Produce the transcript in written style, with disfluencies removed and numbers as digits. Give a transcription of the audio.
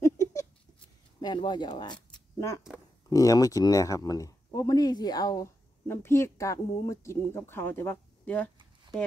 แม่นบ่เจ้าว่านะ มีหยังมากินแน่ครับมื้อนี้ โอ้ มื้อนี้สิเอาน้ำพริกกากหมูมากินกับข้าว แต่ว่าเดี๋ยวแต